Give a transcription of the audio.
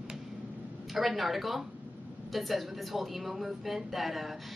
I read an article that says with this whole emo movement that